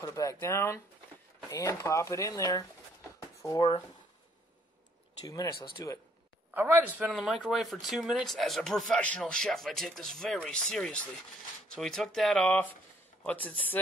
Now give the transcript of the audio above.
Put it back down and pop it in there for 2 minutes. Let's do it. All right, it's been in the microwave for 2 minutes. As a professional chef, I take this very seriously. So we took that off. What's it say?